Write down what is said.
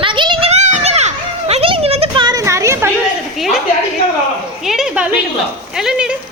மகிழ், இங்க வா, இங்க வா. மகிழ், இங்க வந்து பாரு, நிறைய பலூன்ஸ் இருக்கு. எடு, எடு பலூன், பலூன் எடு.